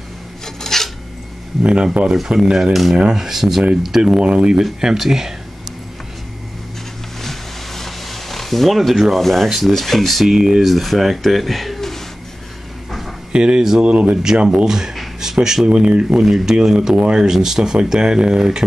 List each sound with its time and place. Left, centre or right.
0.6 s filing: centre
1.6 s speech: right
2.2 s speech: centre
4.2 s speech: right
4.9 s speech: centre
7.2 s a sound: centre
9.2 s speech: centre
10.2 s speech: centre
13.3 s speech: right
13.8 s speech: right
14.2 s speech: centre
15.6 s speech: right
16.2 s speech: centre